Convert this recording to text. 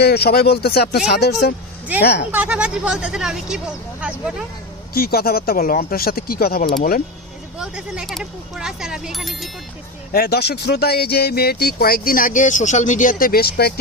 সবাই বলতেছে আপনি ছাদে উঠছেন। হ্যাঁ, কথাবার্তা বলতেছেন, আমি কি বলবো, হাসবো না? কি কথাবার্তা বললাম আপনার সাথে, কি কথা বললাম বলেন? এই যে বলতেছেন এখানে পুকুর আছে আর আমি এখানে কি করতেছি। দর্শক শ্রোতা, এই যে এই মেয়েটি কয়েকদিন আগে সোশ্যাল মিডিয়াতে বেশ কয়েকটি